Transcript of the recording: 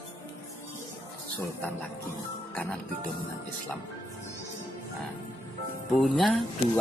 Sultan lagi karena lebih dominan Islam. Nah, punya dua.